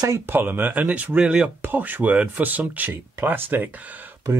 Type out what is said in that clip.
Say polymer, and it's really a posh word for some cheap plastic. But